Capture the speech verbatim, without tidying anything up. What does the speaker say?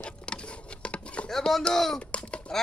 এ বন্ধু।